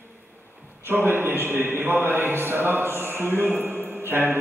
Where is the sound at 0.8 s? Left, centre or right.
Right.